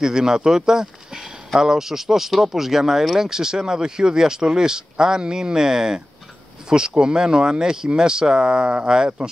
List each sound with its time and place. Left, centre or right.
0.0 s speech: centre
7.0 s speech: centre